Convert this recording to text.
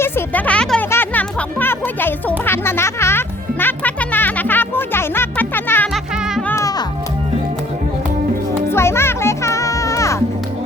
20 นะคะ โดยการนำของพ่อผู้ใหญ่สุพรรณนะคะ นักพัฒนานะคะ ผู้ใหญ่นักพัฒนานะคะ สวยมากเลยค่ะ